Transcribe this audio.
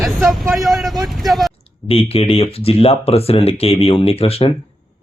എസ്എഫ്ഐഒയുടെ കുറ്റം. DKDF ജില്ലാ president K V Unnikrishnan.